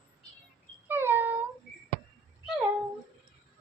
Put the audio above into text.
Hello. Hello.